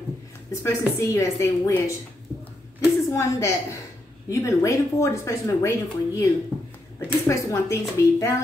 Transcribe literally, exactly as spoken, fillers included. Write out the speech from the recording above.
This person see you as they wish. This is one that you've been waiting for. This person been waiting for you. But this person wants things to be balanced.